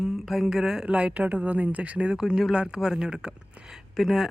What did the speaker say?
ഭയങ്കര ലൈറ്റായിട്ട് തോന്നുന്ന ഇഞ്ചക്ഷൻ. ഇത് കുഞ്ഞു പിള്ളേർക്ക് പറഞ്ഞു കൊടുക്കാം. പിന്നെ.